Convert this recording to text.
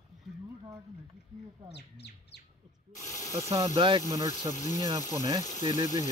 اساں 10 ایک منٹ سبزیاں بھنے تیلے دے۔